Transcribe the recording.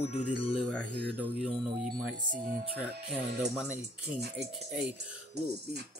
Do this live out here though, you don't know, you might see in Trap County though. My name is King, aka Lil B.